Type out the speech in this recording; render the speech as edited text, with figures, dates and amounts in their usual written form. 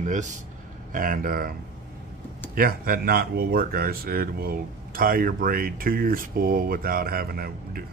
This, and yeah, that knot will work, guys. It will tie your braid to your spool without having to